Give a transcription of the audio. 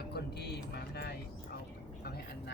คนที่มาไม่ได้เอาให้อันนา